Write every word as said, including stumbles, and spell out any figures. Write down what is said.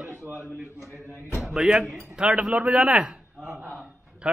भैया third floor पे जाना है।